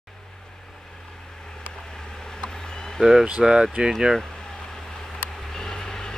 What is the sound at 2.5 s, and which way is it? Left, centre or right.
Vehicle, left.